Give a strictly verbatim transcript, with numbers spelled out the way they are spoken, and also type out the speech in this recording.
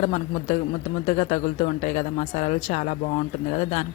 మనకు ముద్ద ముద్ద ముద్దగా తగులుతూ ఉంటాయి కదా మసాలాలు, చాలా బాగుంటుంది కదా. దాని.